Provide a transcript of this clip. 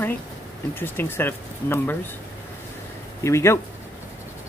Right, interesting set of numbers. Here we go.